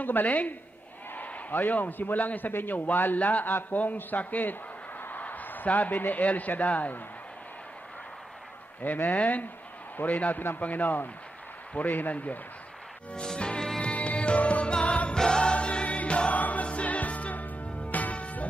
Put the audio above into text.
Gumaling? Ayun, simulan ngayon sabihin nyo, wala akong sakit. Sabi ni El Shaddai. Amen? Purihin natin ang Panginoon. Purihin ang Diyos.